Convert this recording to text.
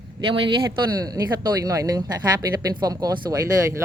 เลี้ยงไว้อย่างนี้ให้ต้นนี้เขาโตอีกหน่อยนึงนะคะ เป็นฟอร์มกอสวยเลย